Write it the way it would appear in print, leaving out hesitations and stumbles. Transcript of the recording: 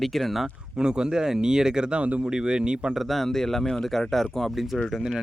படிக்கிறேன்னா உனக்கு வந்து நீ எடுக்கிறது தான் வந்து முடிவு, நீ பண்ணுறது தான் வந்து எல்லாமே வந்து கரெக்டாக இருக்கும் அப்படின்னு சொல்லிட்டு வந்து.